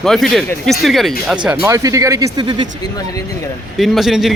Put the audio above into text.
9 ফিটের কিস্তির গাড়ি। আচ্ছা, 9 ফিটের গাড়ি কিস্তিতে দিচ্ছি। 3 মাসের ইঞ্জিন গ্যারান্টি। 3 মাসের ইঞ্জিন।